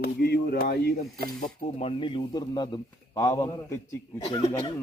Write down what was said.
തൂകിയൊരായിരം തുമ്പപ്പൂ മണ്ണിലുതിർന്നതും പാവം തെച്ചിക്കു ചെങ്കണ്ണ.